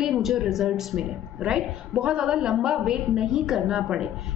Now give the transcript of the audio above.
मुझे रिजल्ट्स मिले, राइट। बहुत ज़्यादा लंबा वेट नहीं करना पड़े।